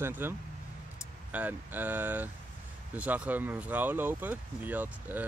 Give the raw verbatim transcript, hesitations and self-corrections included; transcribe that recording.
Centrum. En uh, toen zagen we mijn vrouw lopen. Die had uh,